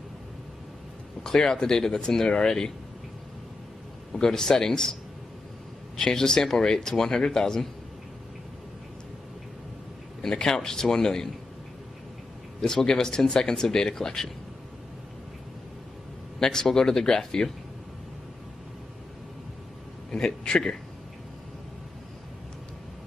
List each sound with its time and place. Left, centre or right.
1.2 s speech: centre
4.1 s speech: centre
5.9 s speech: centre
10.2 s speech: centre
12.6 s speech: centre
16.3 s speech: centre
20.1 s a man's voice: centre